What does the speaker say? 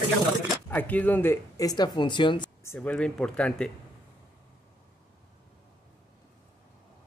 Aquí es donde esta función se vuelve importante.